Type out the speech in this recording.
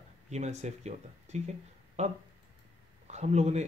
ये मैंने सेव किया होता, ठीक है। अब हम लोगों ने।